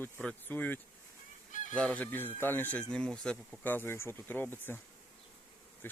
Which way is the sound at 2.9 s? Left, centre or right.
Centre.